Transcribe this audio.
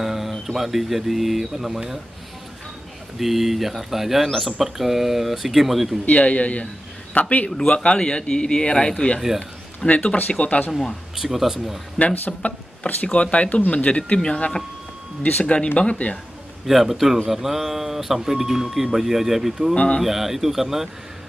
Cuma jadi apa namanya, di Jakarta aja, nggak sempat ke SEA Games waktu itu. Iya. Tapi dua kali ya di era itu ya. Iya. Nah, itu Persikota semua. Persikota semua. Dan sempat Persikota itu menjadi tim yang sangat disegani banget ya. Ya betul, karena sampai dijuluki Bayi Ajaib itu, ya itu karena